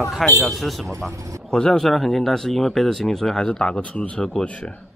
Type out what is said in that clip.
看一下吃什么吧。火车站虽然很近，但是因为背着行李，所以还是打个出租车过去。